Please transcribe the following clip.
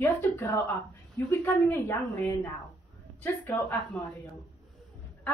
You have to grow up. You're becoming a young man now. Just grow up, Mario.